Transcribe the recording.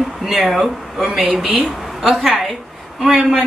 No, or maybe. Ok. Ma.